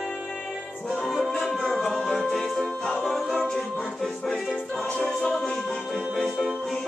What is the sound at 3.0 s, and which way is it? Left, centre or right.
A capella, centre.